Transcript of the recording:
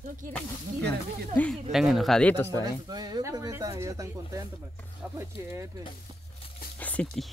No quieren. No quieren, Están enojaditos todavía. Yo creo que ya están contentos. Ah, pues, chepe. Sí, tío.